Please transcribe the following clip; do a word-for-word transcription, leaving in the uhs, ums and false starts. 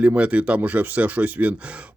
Там уже все щось він.